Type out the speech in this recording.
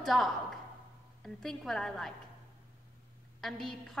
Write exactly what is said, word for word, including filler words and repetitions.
Dog and think what I like, and be part.